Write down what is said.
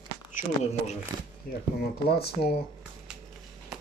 Чули, може, як воно клацнуло.